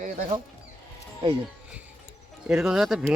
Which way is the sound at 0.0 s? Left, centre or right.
Right.